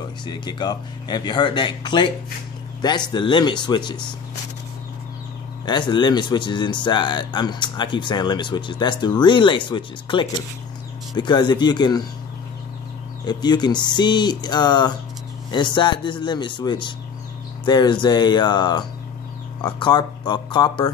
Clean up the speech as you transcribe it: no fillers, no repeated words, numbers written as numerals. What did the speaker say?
You see it kick off. And if you heard that click, that's the limit switches. That's the limit switches inside. I keep saying limit switches. That's the relay switches clicking. Because if you can see inside this limit switch, there is a copper.